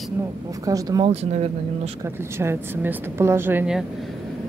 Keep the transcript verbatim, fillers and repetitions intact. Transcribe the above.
Ну, в каждом Алди, наверное, немножко отличается местоположение.